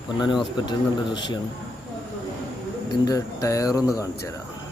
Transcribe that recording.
പൊന്നാനി ഹോസ്പിറ്റലിൽ നിന്നുള്ള ദൃശ്യമാണ്. ഇതിന്റെ ടയറൊന്ന് കാണിച്ചു തരാം.